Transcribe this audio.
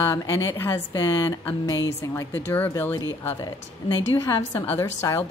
And it has been amazing, like the durability of it. And they do have some other style